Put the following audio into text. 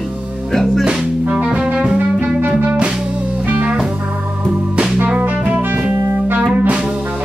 That's it.